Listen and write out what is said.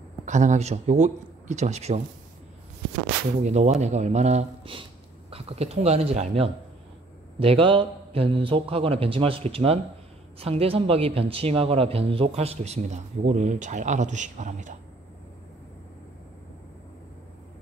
가능하겠죠. 요거 잊지 마십시오. 결국에 너와 내가 얼마나 가깝게 통과하는지를 알면 내가 변속하거나 변침할 수도 있지만 상대 선박이 변침하거나 변속할 수도 있습니다. 요거를 잘 알아두시기 바랍니다.